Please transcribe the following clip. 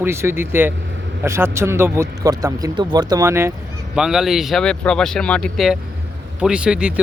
পরিচয় দিতে স্বাচ্ছন্দ্য বোধ করতাম, কিন্তু বর্তমানে বাঙালি হিসাবে প্রবাসের মাটিতে পরিচয় দিতে।